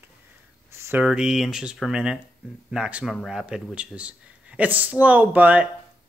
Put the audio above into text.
30 inches per minute maximum rapid, which is, it's slow, but